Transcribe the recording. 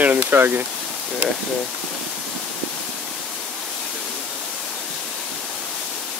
Here, let me try again. Yeah.